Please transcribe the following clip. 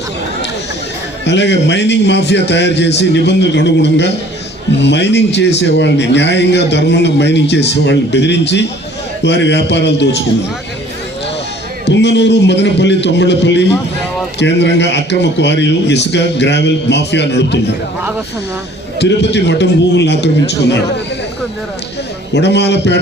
అలాగే mining mafia తయారు చేసి నిబంధనలకు అనుగుణంగా మైనింగ్ చేసే వాళ్ళని, న్యాయంగా ధర్మంగా మైనింగ్ చేసే వాళ్ళని బెదిరించి వారి వ్యాపారాలు దోచుకున్నారు. పుంగనూరు, మదనపల్లి, తంబళ్లపల్లి కేంద్రంగా అక్రమ క్వారీలు, ఇసుక, గ్రావెల్ మాఫియా నడుపుతున్నారు. తిరుపతి మఠం భూములను ఆక్రమించుకున్నాడు. వడమాలపేట.